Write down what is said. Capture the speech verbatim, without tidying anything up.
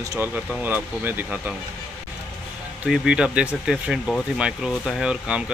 Install करता हूँ और आपको मैं दिखाता हूँ। तो ये बीट आप देख सकते हैं फ्रेंड, बहुत ही माइक्रो होता है और काम का।